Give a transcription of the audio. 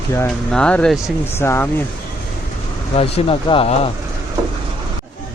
என்ன ரஷ்ஷுங்க சாமி, ரஷ்ஷுனாக்கா.